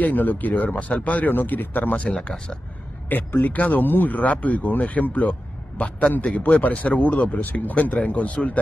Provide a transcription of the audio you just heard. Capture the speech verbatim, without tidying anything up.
Y no lo quiere ver más al padre o no quiere estar más en la casa. Explicado muy rápido y con un ejemplo bastante que puede parecer burdo, pero se encuentra en consulta.